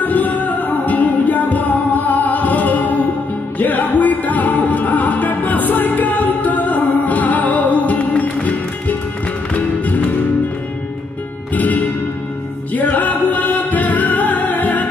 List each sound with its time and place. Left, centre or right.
0.0 s music: left
11.5 s music: left